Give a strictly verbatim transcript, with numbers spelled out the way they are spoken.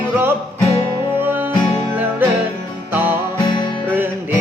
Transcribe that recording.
รบกวนแล้วเดินต่อเรื่องเดี